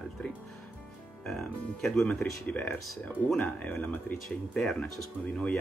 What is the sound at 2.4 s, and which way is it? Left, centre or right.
Speech, left.